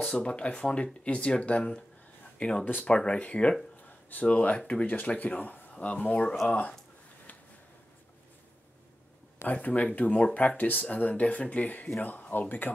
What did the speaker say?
Also, but I found it easier than, you know, this part right here. So I have to be just like, you know, more, I have to do more practice, and then definitely, you know, I'll become.